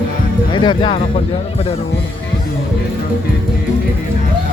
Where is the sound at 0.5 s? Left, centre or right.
Centre.